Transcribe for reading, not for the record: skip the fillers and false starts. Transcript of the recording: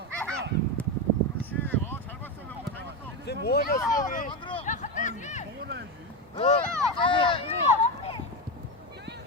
그렇지. 아, 잘 봤어, 명호 잘 봤어. 쟤 뭐하냐, 수영이? 만들어. 아유, 적어놔야지. 어?